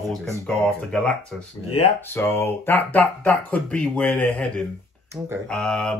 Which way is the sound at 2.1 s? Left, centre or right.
Left.